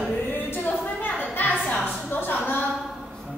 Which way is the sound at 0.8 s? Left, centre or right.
Left.